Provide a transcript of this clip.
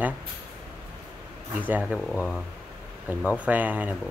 Đi ra cái bộ cảnh báo pha hay là bộ.